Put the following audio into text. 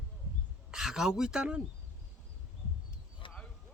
다가오고 있다는.